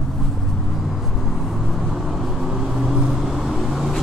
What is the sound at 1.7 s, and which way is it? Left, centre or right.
Vehicle, centre.